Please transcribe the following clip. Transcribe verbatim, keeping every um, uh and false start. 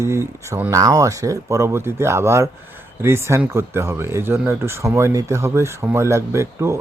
নাও আসে, পরবর্তীতে আবার রিসেন্ড করতে হবে। এই জন্য একটু সময় নিতে হবে, সময় লাগবে একটু।